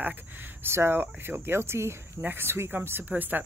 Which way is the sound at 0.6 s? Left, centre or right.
Right.